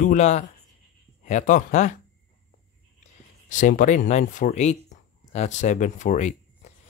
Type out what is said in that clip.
Dula, heto ha. Same pa rin, 948 at 748.